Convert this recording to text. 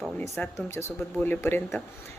6:45 तुमच्यासोबत बोलेपर्यंत.